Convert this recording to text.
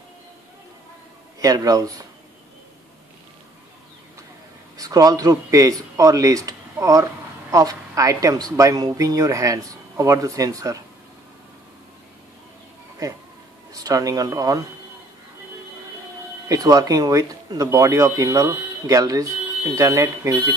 AirBrowse. Scroll through page or list or of items by moving your hands over the sensor. Okay, it's turning on. It's working with the body of email, galleries, internet, music.